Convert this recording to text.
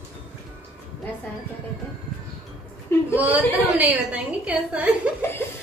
ऐसा है, क्या कहते हैं वो तो हम नहीं बताएंगे कैसा है।